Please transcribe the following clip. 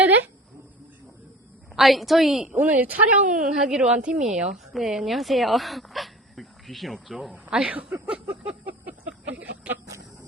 네네? 아, 저희 오늘 촬영하기로 한 팀이에요. 네, 안녕하세요. 귀신 없죠? 아유.